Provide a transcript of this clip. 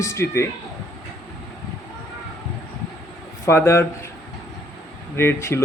হিস্ট্রিতে father rate ছিল।